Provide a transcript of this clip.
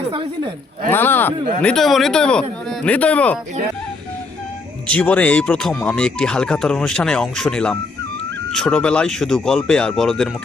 না না না, নিতে হইব, নিতে হইব, নিতে হইব। জীবনে এই প্রথম আমি একটি হালখাতার অনুষ্ঠানে অংশ নিলাম। ছোটবেলায় শুধু গল্পে আর বড়দের মুখে।